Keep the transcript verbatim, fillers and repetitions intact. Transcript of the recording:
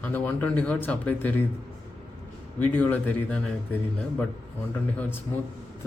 அந்த one twenty hertz அப்படியே தெரியுது. வீடியோவில் தெரியுதான்னு எனக்கு தெரியல, but one twenty hertz smooth.